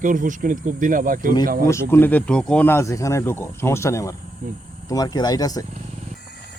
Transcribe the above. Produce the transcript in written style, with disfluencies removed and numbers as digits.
কেউর ফুসকুনিত খুব দিনা বা কেউ তুমি পুষ্কুনিতে ঢোকো না, যেখানে ঢোকো সমস্যা নেই আমার। তোমার কি রাইট আছে?